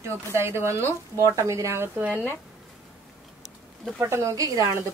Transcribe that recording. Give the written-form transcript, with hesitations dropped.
Top ഇത് വന്നു. Bottom ഇതിനകത്ത് തന്നെ. ദുപ്പട്ട നോക്കി, ഇതാണ്.